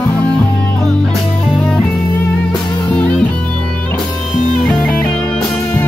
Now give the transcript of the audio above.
(no speech)